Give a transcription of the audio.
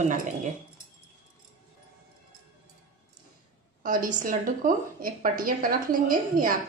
बना लेंगे। और इस लड्डू को एक पटिया पर रख लेंगे या।